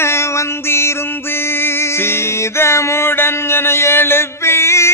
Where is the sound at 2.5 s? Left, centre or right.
Left.